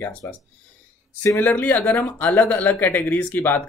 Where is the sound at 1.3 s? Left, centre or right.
Left.